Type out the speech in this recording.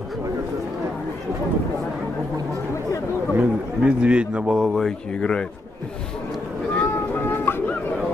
Медведь на балалайке играет.